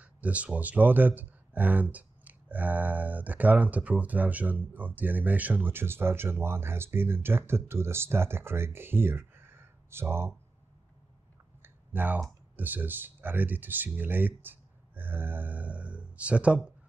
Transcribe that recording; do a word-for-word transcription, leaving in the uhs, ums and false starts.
This was loaded, and uh, the current approved version of the animation, which is version one, has been injected to the static rig here. So now this is a ready to simulate uh, setup.